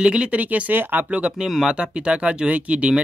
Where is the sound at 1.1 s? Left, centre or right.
Right.